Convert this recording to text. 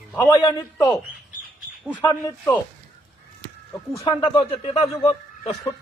ভাওয়াইয়া নৃত্য, কুষাণ নৃত্য। তো কুষাণটা তো হচ্ছে ত্রেতা যুগত, তো সত্য।